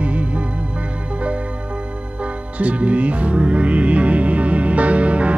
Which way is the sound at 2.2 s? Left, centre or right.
Right.